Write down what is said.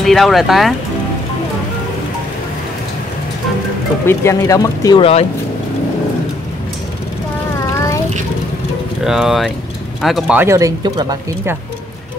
Đi đâu rồi ta? Cục pin văng đi đâu mất tiêu rồi? Rồi. Con bỏ vô đi, chút là ba kiếm cho.